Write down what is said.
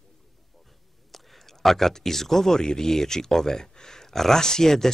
A kad izgovori riječi ove, rasjede.